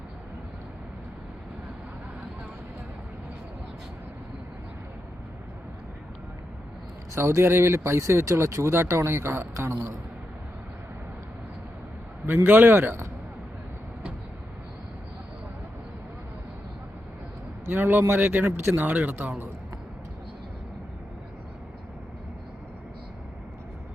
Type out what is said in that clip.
Saudi അറേബ്യയിൽ പൈസ വെച്ചുള്ള ചൂതാട്ടമാണ് ഈ കാണുന്നത്. ബംഗാളിമാരാ. ഇങ്ങനെയുള്ളവന്മാരെയൊക്കെയാണ് പിടിച്ച് നാട് കിടത്താനുള്ളത്.